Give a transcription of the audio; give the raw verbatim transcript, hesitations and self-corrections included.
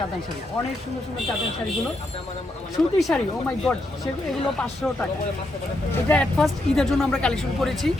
কাতান শাড়ি, অনেক সুন্দর সুন্দর কাতান শাড়িগুলো, সুতি শাড়ি, ও মাই গড, এগুলো পাঁচশো টাকা। এটা অ্যাট ফার্স্ট ঈদের জন্য আমরা কালেকশন করেছি।